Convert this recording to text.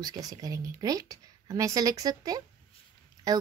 कैसे करेंगे। ग्रेट, हम ऐसे लिख सकते हैं।